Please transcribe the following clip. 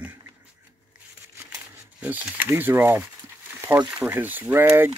These are all parts for his rag.